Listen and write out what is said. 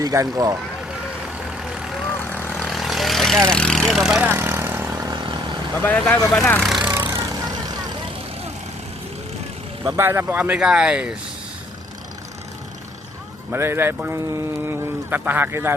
Kaibigan ko. Teka na. Sige, baba na. Baba na tayo, baba na. Baba na po kami, guys. Malayo-layo pang tatahakin.